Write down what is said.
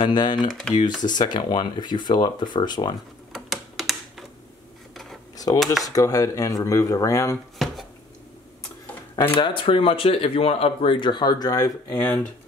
And then use the second one if you fill up the first one. So we'll just go ahead and remove the RAM. And that's pretty much it if you want to upgrade your hard drive and